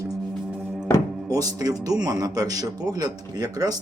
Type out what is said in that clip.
Острів Дума, на перший погляд, якраз